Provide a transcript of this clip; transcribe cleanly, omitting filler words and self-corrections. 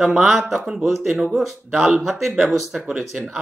তা মা তখন বলতেন, ওগো ডাল ভাতের ব্যবস্থা করেছেন।